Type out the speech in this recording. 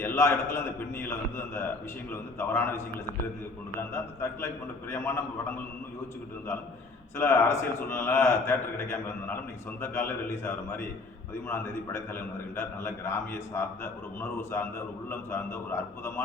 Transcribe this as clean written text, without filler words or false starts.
எல்லா இடத்துலையும் அந்த பெண்ணிகளை வந்து அந்த விஷயங்களை வந்து தவறான விஷயங்களை சித்தரித்து கொண்டு தான் இருந்தால் அந்த தக் லைஃப் போன்ற பிரியமான படங்கள் இன்னும் யோசிச்சுக்கிட்டு இருந்தாலும் சில அரசியல் சூழ்நிலை தேட்டர் கிடைக்காம இருந்தனாலும் இன்றைக்கி சொந்த காலில் ரிலீஸ் ஆகிற மாதிரி 13ஆம் தேதி படைத்தலைவன் வருகின்றார். நல்ல கிராமிய சார்ந்த ஒரு உணர்வு சார்ந்த ஒரு உள்ளம் சார்ந்த ஒரு அற்புதமான.